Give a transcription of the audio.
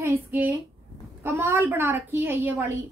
है इसके, कमाल बना रखी है ये वाली।